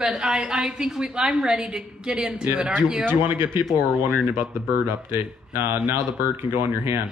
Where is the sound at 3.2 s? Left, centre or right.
Right.